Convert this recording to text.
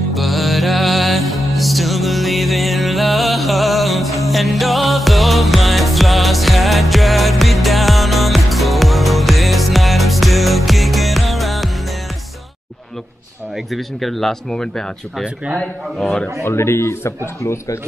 But I still believe in love. And although my flaws had dragged me down on the coldest night, I'm still kicking around. हम लोग exhibition के last moment पे आ चुके हैं और already सब कुछ close कर।